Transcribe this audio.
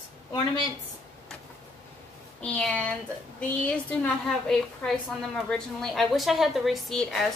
ornaments. And these do not have a price on them originally. I wish I had the receipt as